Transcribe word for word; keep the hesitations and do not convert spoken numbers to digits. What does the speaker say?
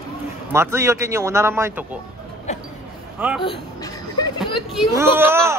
松井よけにおならまいとこ。あうわ。